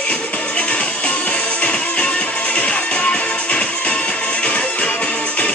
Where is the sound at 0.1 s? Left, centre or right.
Left.